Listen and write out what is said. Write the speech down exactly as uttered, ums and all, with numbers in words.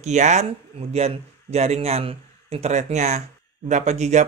Sekian, kemudian jaringan internetnya berapa giga.